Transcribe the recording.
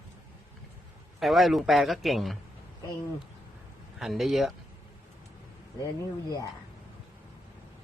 แปลว่าลุงแปรก็เก่ง เก่ง หั่นได้เยอะ เรียนนี่วิทยา。